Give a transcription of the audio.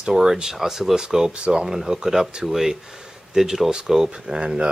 Storage oscilloscope, so I'm going to hook it up to a digital scope and